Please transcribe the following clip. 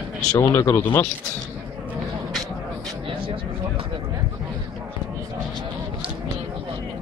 Sjónaukar út um allt.